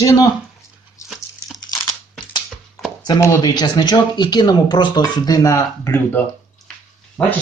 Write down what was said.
Це молодий чесничок, і кинемо просто сюди на блюдо. Бачиш?